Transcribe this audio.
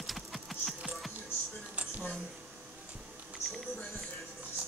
Shigaraki and Spinner were together. Toga ran ahead.